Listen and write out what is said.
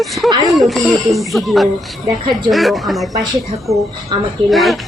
আরও নতুন নতুন ভিডিও দেখার জন্য আমার পাশে থাকো, আমাকে লাইক।